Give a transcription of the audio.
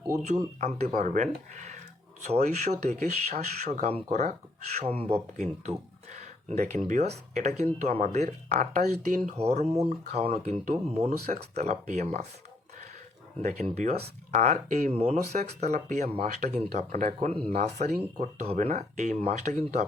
ওজন আনতে পারবেন 600 থেকে 700 গ্রাম করা সম্ভব কিন্তু। দেখেন ভিউয়ার্স, এটা কিন্তু আমাদের 28 দিন হরমোন খাওয়ানো কিন্তু মনোসেক্স তেলাপিয়া মাছ। দেখেন ভিউয়ার্স, আর এই মনোসেক্স তেলাপিয়া মাছটা কিন্তু আপনারা এখন নার্সারিং করতে হবে না, এই মাছটা কিন্তু।